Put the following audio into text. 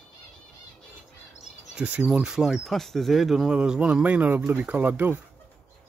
Just seen one fly past us here. Don't know whether it was one of mine or a bloody collared dove.